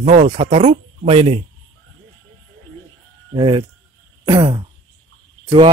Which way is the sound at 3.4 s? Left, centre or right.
Centre.